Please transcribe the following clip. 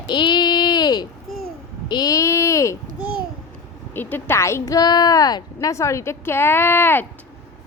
এ। এ। এটা টাইগার না, সরি, এটা ক্যাট।